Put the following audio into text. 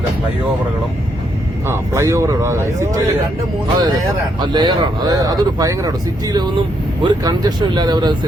Fly ഓവറുകളും. Fly ഓവറുകൾ സിറ്റിയിൽ രണ്ട് മൂന്ന് ലെയറാണ്. ലെയറാണ്. അതായത് അതൊരു ഭയങ്കരമാണ്. സിറ്റിയിലൊന്നും ഒരു കൺജഷൻ ഇല്ലാതെ അവരത്.